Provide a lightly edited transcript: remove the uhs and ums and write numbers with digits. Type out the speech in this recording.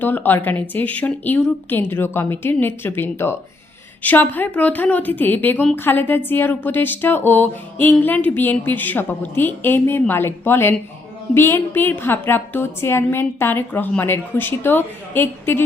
Organisation Europe কেন্দ্রীয় কমিটির নেতৃবৃন্দ। সভায় প্রধান অতিথি বেগম খালেদা জিয়ার উপদেষ্টা ও ইংল্যান্ড বিএনপির সভাপতি এম.এ. মালেক বলেন, বিএনপির ভারপ্রাপ্ত চেয়ারম্যান তারেক রহমানের ঘোষিত 31